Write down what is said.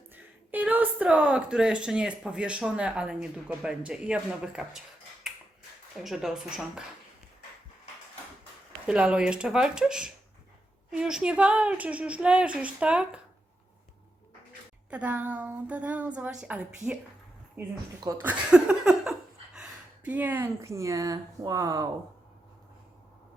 I lustro, które jeszcze nie jest powieszone, ale niedługo będzie. I ja w nowych kapciach. Także do usłyszonka. Ty, Lalo, jeszcze walczysz? Już nie walczysz, już leżysz, tak? Tada, tada, zobaczcie, ale Jezu, już tu kot. Pięknie, wow.